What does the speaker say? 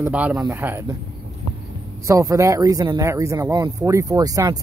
The bottom on the head. So for that reason and that reason alone, 44 cents.